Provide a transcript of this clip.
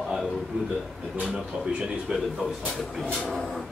I will do the abdominal palpation. This is where the dog is not happy.